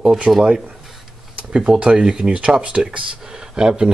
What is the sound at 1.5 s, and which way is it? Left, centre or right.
Speech, right.